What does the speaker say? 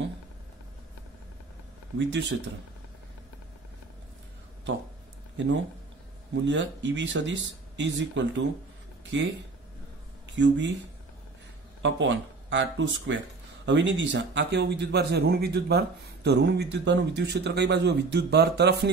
વિદ્યુત ક્ષેત્ર, તો એનું મૂલ્ય ઈબી સદિશ is equal to K QB upon R2 square. હવેની દિશા, આ કેવો વિદ્યુત ભાર છે? ઋણ વિદ્યુત ભાર. તો ઋણ વિદ્યુત ભારનું વિદ્યુત ક્ષેત્ર કઈ બાજુ? વિદ્યુત ભાર તરફની.